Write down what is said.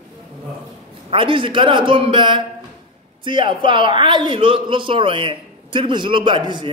Àdísì kan náà tó ń bẹ tí àfáà Ali ló sọ̀rọ̀ yẹn, Tirmidhi ló gbà àdísì yẹn.